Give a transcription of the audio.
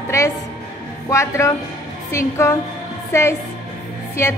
3, 4, 5, 6, 7.